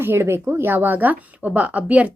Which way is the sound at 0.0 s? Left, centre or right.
Right.